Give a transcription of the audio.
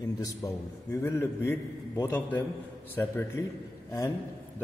In this bowl. We will beat both of them separately and